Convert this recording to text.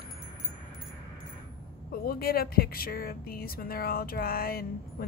But we'll get a picture of these when they're all dry and when